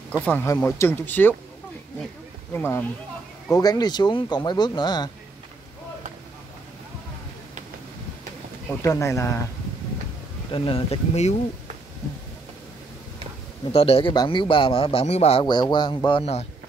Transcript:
Có phần hơi mỏi chân chút xíu, nhưng mà cố gắng đi xuống còn mấy bước nữa à. Ở trên này là chắc miếu. Người ta để cái bảng miếu bà mà bảng miếu bà quẹo qua một bên rồi.